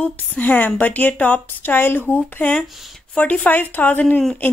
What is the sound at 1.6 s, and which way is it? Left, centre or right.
A woman's voice, left.